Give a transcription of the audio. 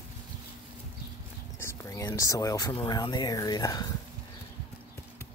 Just bring in soil from around the area.